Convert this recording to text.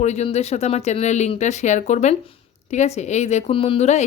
পরিজনদের সাথে আমার চ্যানেলের লিঙ্কটা শেয়ার করবেন, ঠিক আছে? এই দেখুন বন্ধুরা, এই।